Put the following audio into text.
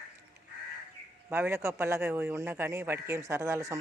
బావిల కప్పలాగా ఉన్నా కానీ వాటికి ఏం సరదాలు.